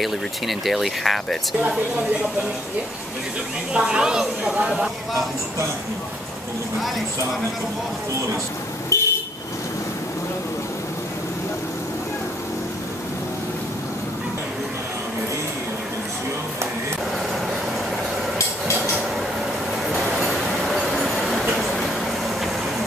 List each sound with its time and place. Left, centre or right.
0.0 s speech: centre
3.7 s a woman's voice: centre
8.9 s vehicle: left
20.2 s train: centre